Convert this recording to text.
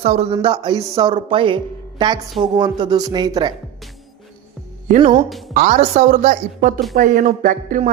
ಸಾವಿರದಿಂದ 5,000 ರೂಪಾಯಿ ಟ್ಯಾಕ್ಸ್ ಹೋಗುವಂಥದ್ದು ಸ್ನೇಹಿತರೆ. ಇನ್ನು 6,020 ರೂಪಾಯಿ ಏನು ಫ್ಯಾಕ್ಟ್ರಿ.